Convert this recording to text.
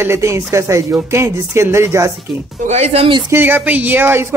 लेते हैं इसका साइज, ओके, जिसके अंदर ही जा सके। तो गाइस हम इसकी जगह पे ये इसको।